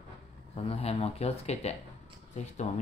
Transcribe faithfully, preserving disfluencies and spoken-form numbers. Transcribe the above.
その辺も気をつけて、ぜひとも。